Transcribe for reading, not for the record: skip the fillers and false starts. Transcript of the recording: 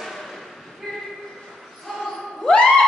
Here.